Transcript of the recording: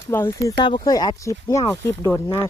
เว้าซื่อๆซะ บ่เคยอัดคลิปยาวคลิปโดนนะ